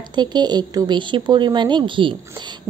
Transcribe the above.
থেকে একটু বেশি পরিমাণে ঘি।